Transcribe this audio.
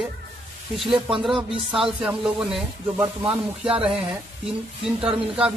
पिछले 15-20 साल से हम लोगों ने जो वर्तमान मुखिया रहे हैं, तीन टर्म इनका भी।